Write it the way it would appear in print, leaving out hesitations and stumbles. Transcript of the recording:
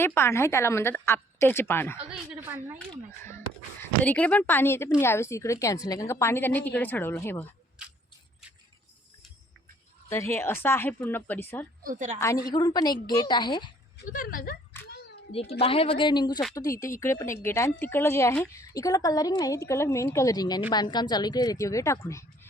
ते पान आहे, त्याला म्हणतात आपट्याचे पान. अगं, इकडे पाणी नाही येऊ. तर इकडे पण पाणी येते, पण यावेळेस इकडे कॅन्सल आहे, कारण का पाणी त्यांनी तिकडे चढवलं. हे बघा, तर हे असं आहे पूर्ण परिसर. उतरा. आणि इकडून पण एक गेट आहे. उतर ना ग. जे की बाहेर वगैरे निघू शकतो. तर इथे इकडे पण एक गेट आहे आणि तिकडलं जे आहे, इकडलं कलरिंग नाही आहे, तिकडलं मेन कलरिंग आहे आणि बांधकाम चालू आहे. इकडे रेती वगैरे टाकून आहे.